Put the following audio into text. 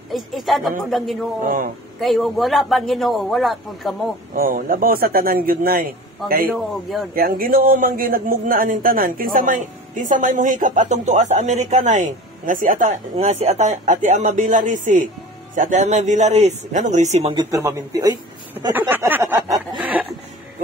Isa na po ng Ginoo. Oh. Kay wala pa Ginoo, wala pud kamo. Oh, labaw sa tanan gyud, Nay. Ang Ginoo gyud. Kay ang Ginoo man gyud nagmugna aning tanan. Kinsa may muhikap atong tuwa sa Amerika, Nay? Nga si Ate Ama Villarisi. Si Ate Ama Villaris. Nganong Risi man gyud permanente oy.